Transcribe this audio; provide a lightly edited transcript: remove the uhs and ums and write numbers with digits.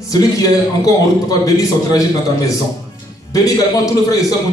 Celui qui est encore en route, Papa, bénis son trajet dans ta maison. Bénis également tous nos frères et sœurs.